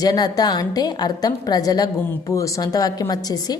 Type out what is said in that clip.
జనత అంటే అర్థం ప్రజల గుంపు. సొంత వాక్యం వచ్చేసి.